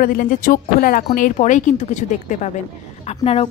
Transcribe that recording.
দিলেন যে চোখ খোলা রাখুন, এরপরেই কিন্তু কিছু দেখতে পাবেন। আপনারাও।